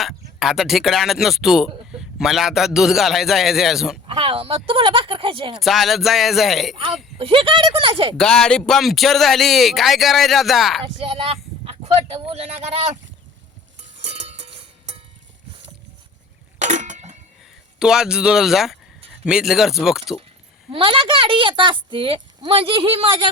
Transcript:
आता ठिकडं आणत नसतो. मला आता दूध घालायचं जायचंय अजून. हा, मग तुम्हाला भाकर खायची आहे का? चालत जायचं आहे. ही गाडी कुणाची आहे? गाडी पंक्चर झाली, काय करायचं आता? कशाला? खोट बोलू नका राव. तू आज दुधाला जा, मी इथलं घरचं बघतो. मला गाडी येत असते म्हणजे ही माझ्या.